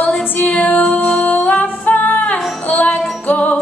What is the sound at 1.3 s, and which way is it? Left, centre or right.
Music, left.